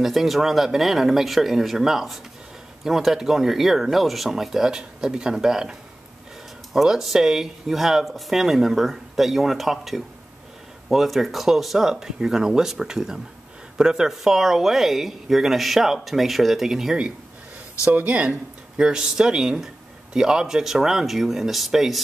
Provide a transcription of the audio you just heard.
The things around that banana to make sure it enters your mouth. You don't want that to go in your ear or nose or something like that. That'd be kind of bad. Or let's say you have a family member that you want to talk to. Well, if they're close up, you're going to whisper to them. But if they're far away, you're going to shout to make sure that they can hear you. So again, you're studying the objects around you in the space.